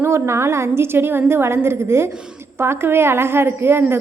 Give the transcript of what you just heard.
ஒரு 4-5 செடி வந்து வளர்ந்துருக்குது. பார்க்கவே அழகாக இருக்குது. அந்த.